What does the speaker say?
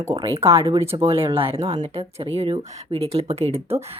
കുറേ കാട് പിടിച്ച പോലെയുള്ളായിരുന്നു. എന്നിട്ട് ചെറിയൊരു വീഡിയോ ക്ലിപ്പൊക്കെ എടുത്തു.